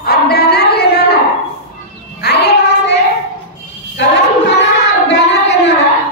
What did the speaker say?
और बैनर लेना है। आइए वहां से कलश उठाना है और बैनर लेना है।